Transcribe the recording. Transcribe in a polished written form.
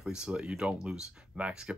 So that you don't lose max